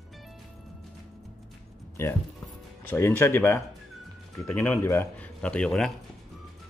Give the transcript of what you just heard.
Yan. So, ayan siya, di ba? Kita nyo naman, di ba? Tatayo ko na.